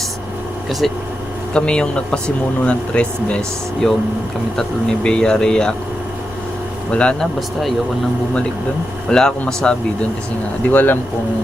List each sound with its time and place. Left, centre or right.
0.8 s speech: centre
1.5 s speech: centre
6.9 s speech: centre
9.0 s speech: centre
10.7 s speech: left